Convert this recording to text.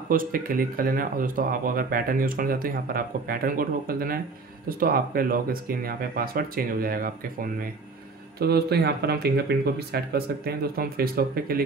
आपको उस पर क्लिक कर लेना है। और दोस्तों आप अगर पैटर्न यूज़ करना चाहते हो यहाँ पर आपको पैटर्न को ड्रॉ कर देना है। दोस्तों आपके लॉक स्क्रीन यहाँ पे पासवर्ड चेंज हो जाएगा आपके फ़ोन में। तो दोस्तों यहाँ पर हम फिंगरप्रिंट को भी सेट कर सकते हैं। दोस्तों हम फेस लॉक पे क्लिक।